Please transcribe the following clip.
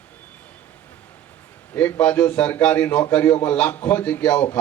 એક બાજુ સરકારી નોકરીઓમાં લાખો જગ્યાઓ.